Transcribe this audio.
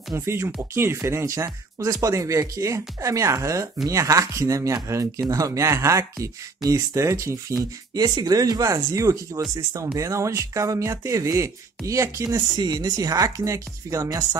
Um vídeo um pouquinho diferente, né? Vocês podem ver aqui é minha rack, né? Minha rank, não, minha rack, minha estante, enfim. E esse grande vazio aqui que vocês estão vendo, onde ficava a minha TV. E aqui nesse rack, né, que fica na minha sala,